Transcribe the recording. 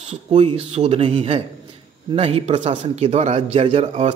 कोई शोध नहीं है, न ही प्रशासन के द्वारा जर्जर अवस्था।